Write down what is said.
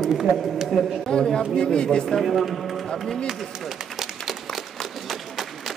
50-54. Обнимитесь там, обнимитесь хоть.